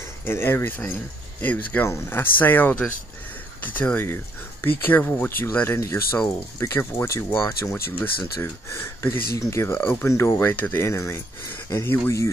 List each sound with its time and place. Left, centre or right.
0.2 s speech: left
1.9 s speech: left
9.8 s speech: left
10.0 s speech: left